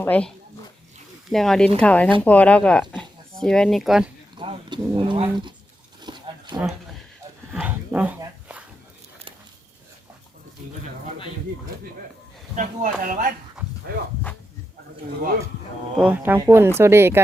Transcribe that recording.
ไป เรื่องเอาดินเข้าให้ทั้งพ่อแล้วก็สิไว้นี่ก่อน อ่ะ เนาะ โอ้ทางพุ่นโซเดก.